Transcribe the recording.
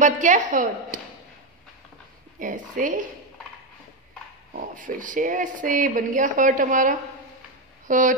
बाद क्या है? हार्ट, ऐसे और फिर से ऐसे बन गया हार्ट हमारा, हार्ट।